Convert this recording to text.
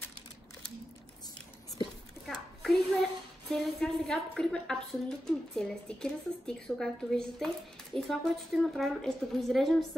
Така, покрихме целия стикер, сега покрихме абсолютно целия стикер с тиксо, както виждате. И това, което ще направим, е да го изрежем.